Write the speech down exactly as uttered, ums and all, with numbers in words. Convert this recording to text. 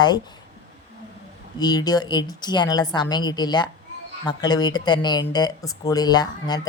Video edit ചെയ്യാനുള്ള സമയം കിട്ടിയില്ല. മക്കൾ വീട്ടിൽ തന്നെയുണ്ട്, സ്കൂളില്ല, അങ്ങനത്തെ.